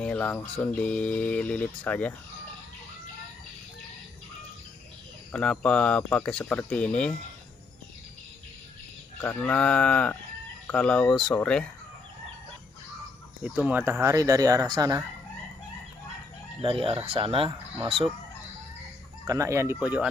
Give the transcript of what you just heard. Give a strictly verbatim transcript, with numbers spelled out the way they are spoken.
Ini langsung dililit saja. Kenapa pakai seperti ini? Karena kalau sore itu matahari dari arah sana, dari arah sana masuk, kena yang di pojokan.